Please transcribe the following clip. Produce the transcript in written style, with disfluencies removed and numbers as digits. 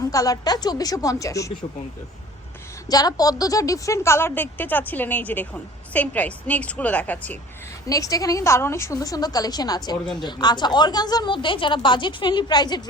কালারটা 2450। 2450। যারা পদ্মজার different colour দেখতে চাচ্ছিলেন, এই যে দেখুন, same price. Next গুলো দেখাচ্ছি। নেক্সট এখানে কিন্তু আরো অনেক সুন্দর সুন্দর কালেকশন আছে। অর্গানজার। আচ্ছা, অর্গানজার মধ্যে যারা বাজেট ফ্রেন্ডলি প্রাইসের।